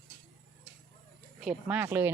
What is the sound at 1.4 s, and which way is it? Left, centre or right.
Speech, centre.